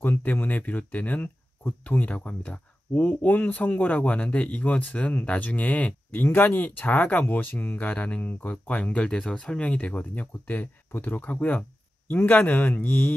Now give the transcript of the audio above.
때문에 비롯되는 고통이라고 합니다. 오온성고라고 하는데 이것은 나중에 인간이 자아가 무엇인가라는 것과 연결돼서 설명이 되거든요. 그때 보도록 하고요. 인간은 이